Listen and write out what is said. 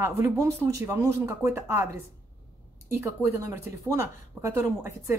В любом случае вам нужен какой-то адрес и какой-то номер телефона, по которому офицеры